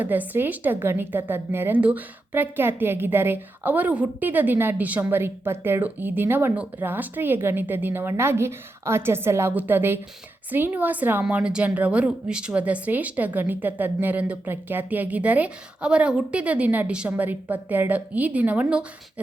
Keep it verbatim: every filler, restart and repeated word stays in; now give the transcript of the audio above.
ಶ್ರೇಷ್ಠ ಗಣಿತ ತಜ್ಞರೆಂದು ಪ್ರಖ್ಯಾತಿಯಾಗಿದ್ದಾರೆ. ಅವರು ಹುಟ್ಟಿದ ದಿನ ಡಿಸೆಂಬರ್ ಇಪ್ಪತ್ತೆರಡು. ಈ ದಿನವನ್ನು ರಾಷ್ಟ್ರೀಯ ಗಣಿತ ದಿನವನ್ನಾಗಿ ಆಚರಿಸಲಾಗುತ್ತದೆ. ಶ್ರೀನಿವಾಸ್ ರಾಮಾನುಜನ್ ರವರು ವಿಶ್ವದ ಶ್ರೇಷ್ಠ ಗಣಿತ ತಜ್ಞರೆಂದು ಪ್ರಖ್ಯಾತಿಯಾಗಿದ್ದಾರೆ. ಅವರ ಹುಟ್ಟಿದ ದಿನ ಡಿಸೆಂಬರ್ ಇಪ್ಪತ್ತೆರಡು. ಈ ದಿನವನ್ನು.